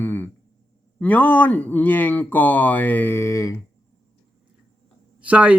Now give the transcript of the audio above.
ย้อนแยงก่อย ใส่